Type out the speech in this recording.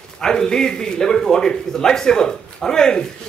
I will lead the level 2 audit. He's a lifesaver. Arvind!